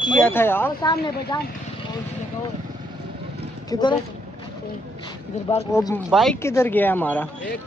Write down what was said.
किया था यार। सामने भाईजान। किधर है? वो बाइक किधर गया हमारा?